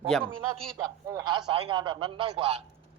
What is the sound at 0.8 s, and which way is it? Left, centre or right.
A man's voice, centre.